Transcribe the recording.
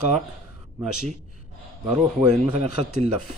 ماشي، بروح وين؟ مثلا أخذت اللف.